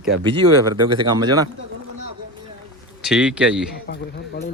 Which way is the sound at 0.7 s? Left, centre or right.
Centre.